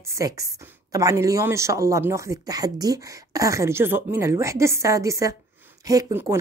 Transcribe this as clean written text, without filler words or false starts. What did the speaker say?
6. طبعا اليوم إن شاء الله بناخذ التحدي، آخر جزء من الوحدة السادسة. هيك بنكون.